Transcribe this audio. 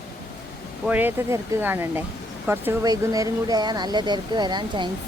പുഴയത്തെ തിരക്ക് കാണണ്ടേ? കുറച്ച് വൈകുന്നേരം കൂടി ആയാൽ നല്ല തിരക്ക് വരാൻ ചാൻസ്.